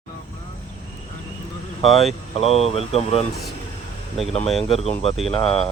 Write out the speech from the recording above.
Hi, hello, welcome friends. இன்றைக்கி நம்ம எங்கே இருக்கோம்னு பார்த்தீங்கன்னா,